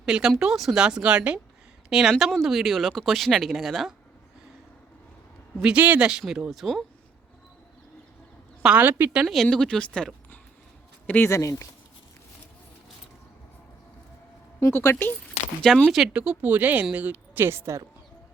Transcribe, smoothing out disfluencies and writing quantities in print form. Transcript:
Welcome to Sudha's garden. నేను అంతకుముందు వీడియోలో ఒక క్వశ్చన్ అడిగిన కదా, విజయదశమి రోజు పాలపిట్టను ఎందుకు చూస్తారు, రీజన్ ఏంటి? ఇంకొకటి, జమ్మి చెట్టుకు పూజ ఎందుకు చేస్తారు?